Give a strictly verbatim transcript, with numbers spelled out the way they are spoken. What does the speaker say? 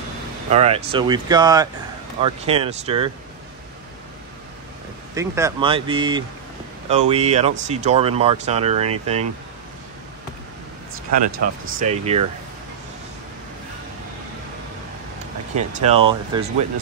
All right, so we've got our canister. I think that might be O E. I don't see Dorman marks on it or anything. It's kind of tough to say here. I can't tell if there's witness.